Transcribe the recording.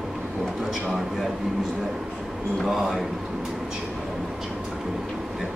Orta Çağ'a geldiğimizde bunu daha ayrıntılı bir biçimde Almanca Katoliklikte.